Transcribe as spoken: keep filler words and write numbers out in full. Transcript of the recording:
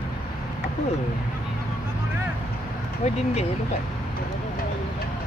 Apa? Why didn't get yellow card?